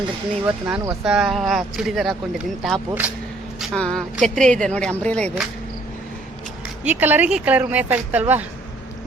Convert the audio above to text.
ಇವತ್ತು ನಾನು ಹೊಸ ಚೂಡಿದಾರ್ ಹಾಕೊಂಡಿದ್ದೀನಿ, ಟಾಪು. ಛತ್ರಿ ಇದೆ ನೋಡಿ, ಅಂಬ್ರೆಲ ಇದೆ. ಈ ಕಲರಿಗೆ ಈ ಕಲರ್ ಮ್ಯಾಚ್ ಆಗುತ್ತಲ್ವಾ?